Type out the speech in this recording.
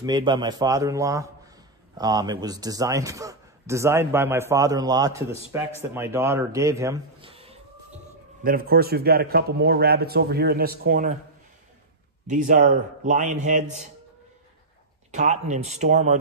Made by my father-in-law. It was designed by my father-in-law to the specs that my daughter gave him. Then, of course, we've got a couple more rabbits over here in this corner. These are lion heads. Cotton and Storm are